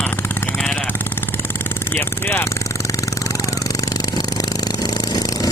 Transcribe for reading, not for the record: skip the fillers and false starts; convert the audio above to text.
ยังไงล่ะ เหยียบเชือก